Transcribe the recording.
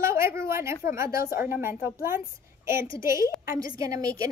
Hello everyone, I'm from Adel's Ornamental Plants, and today I'm just gonna make an